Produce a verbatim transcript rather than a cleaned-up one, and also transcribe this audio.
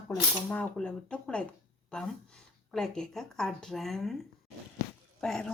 குழைப்போம். மாவுக்குள்ளே விட்டு குழைப்போம். குழைக்க காட்டுறேன். பாருங்க.